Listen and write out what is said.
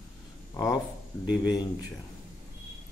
Of debenture.